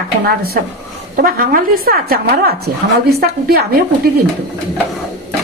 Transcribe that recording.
এখন আর সব, তবে হামাল দিস্তা আছে, আমারও আছে হামাল দিস্তা, কুটি, আমিও কুটি কিন্তু।